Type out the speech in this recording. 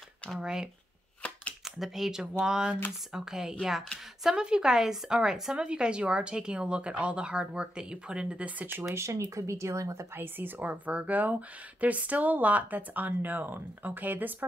All right. The Page of Wands. Okay, yeah. Some of you guys, all right, some of you guys, you are taking a look at all the hard work that you put into this situation. You could be dealing with a Pisces or a Virgo. There's still a lot that's unknown, okay? This